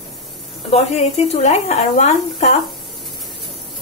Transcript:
বসিয়ে দিয়েছি চুলায়। আর 1 কাপ।